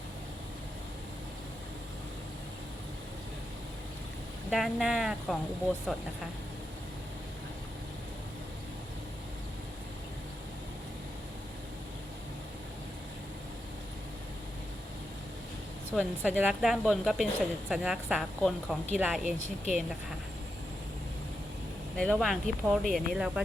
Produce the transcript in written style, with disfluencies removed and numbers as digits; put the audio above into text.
ด้านหน้าของอุโบสถนะคะ ส่วนสัญลักษณ์ด้านบนก็เป็นสัญลักษณ์สากลของกีฬาเอเชียนเกมนะคะ ในระหว่างที่โพสเหรียญนี้เราก็